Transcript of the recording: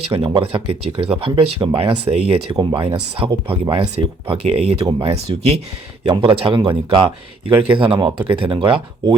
식은 0보다 작겠지. 그래서 판별식은 마이너스 a의 제곱 마이너스 4 곱하기 마이너스 1 곱하기 a의 제곱 마이너스 6이 0보다 작은 거니까 이걸 계산하면 어떻게 되는 거야?